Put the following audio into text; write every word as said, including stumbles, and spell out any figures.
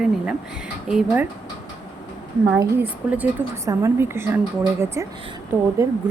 নিলাম। এইবার মাহির স্কুলে যেহেতু সামার ভেকেশন পড়ে গেছে, তো ওদের।